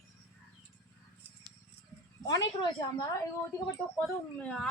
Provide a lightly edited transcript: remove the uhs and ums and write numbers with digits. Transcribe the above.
অনেক রয়েছে আমরা ওদিকে আবার তো কত।